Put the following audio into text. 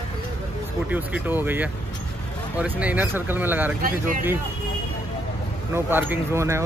Scooty उसकी to हो गई है और इसने इनर सर्कल में लगा रखी थी जो कि no parking zone है।